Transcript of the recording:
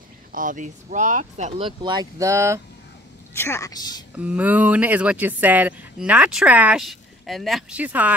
All these rocks that look like the trash. Moon is what you said, not trash. And now she's hot.